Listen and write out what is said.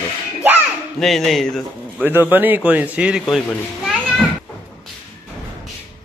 नहीं नहीं, इधर बनी कोनी, सीर ही कोनी बनी।